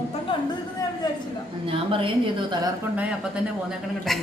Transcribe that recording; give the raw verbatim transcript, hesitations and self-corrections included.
മൊത്തം കണ്ടു നിൽക്കുന്ന ഞാൻ വിചാരിച്ചില്ല. ഞാൻ പറയുകയും ചെയ്തു, തലകറക്കമുണ്ടായി അപ്പം തന്നെ പോന്നേക്കണം കേട്ടോ.